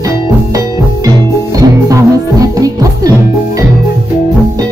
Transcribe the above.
Cinta Host Ethnic Kostum.